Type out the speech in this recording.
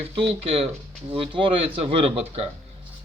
Втулки утворюється выработка.